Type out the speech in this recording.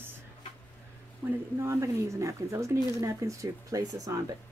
No, I'm not going to use the napkins. I was going to use the napkins to place this on, but